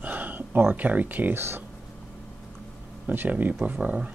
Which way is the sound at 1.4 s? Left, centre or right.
Right.